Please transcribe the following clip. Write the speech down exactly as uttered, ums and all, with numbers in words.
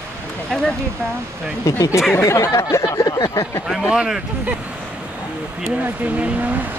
I love you, Bob. Thank you. I'm honored. You repeat after me.